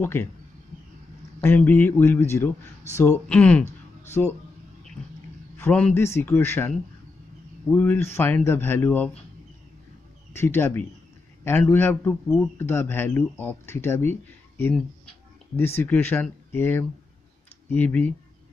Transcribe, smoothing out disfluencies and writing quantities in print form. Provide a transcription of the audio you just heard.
Okay, MBE will be 0. So so from this equation we will find the value of theta b, and we have to put the value of theta b in this equation M E B.